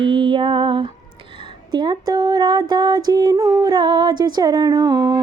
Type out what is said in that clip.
ત્યાં તો રાધાજીનું રાજ ચરણો.